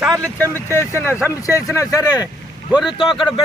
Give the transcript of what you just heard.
సార్లు సమ్మె చేసినా సరే గొర్రె తోకడు.